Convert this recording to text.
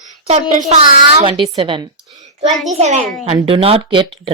Chapter 5. 27. 27. And do not get.